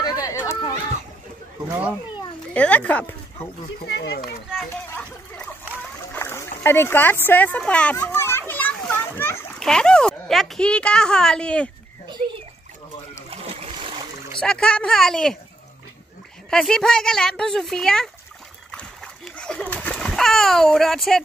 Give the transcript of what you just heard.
Edderkop. Er det godt surferbræt? Kan du? Jeg kigger, Holly. Så kom, Holly. Pas lige på ikke at lande på Sofia. Åh, det var tæt.